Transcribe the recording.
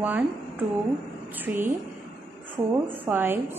1 2 3 4 5।